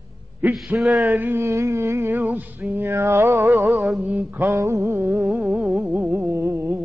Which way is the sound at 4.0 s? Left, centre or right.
Right.